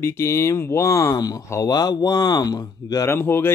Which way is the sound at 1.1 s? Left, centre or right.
Left.